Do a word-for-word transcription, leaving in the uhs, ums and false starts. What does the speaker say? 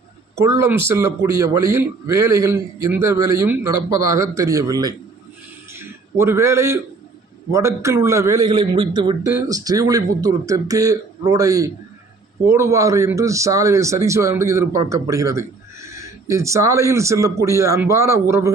கொல்லம் செல்லக்கூடிய வழியில் வேலைகள் எந்த வேலையும் நடப்பதாக தெரியவில்லை. ஒருவேளை வடக்கில் உள்ள வேலைகளை முடித்துவிட்டு ஸ்ரீவில்லிபுத்தூர் தெற்கே ரோடை போடுவார்கள் என்று, சாலையை சரி செய்வார்கள் என்று எதிர்பார்க்கப்படுகிறது. இச்சாலையில் செல்லக்கூடிய அன்பான உறவுகள்.